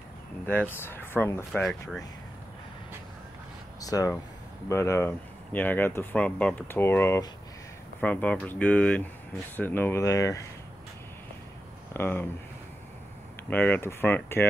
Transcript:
That's from the factory. So, but yeah, I got the front bumper tore off. Front bumper's good. It's sitting over there. I got the front cap.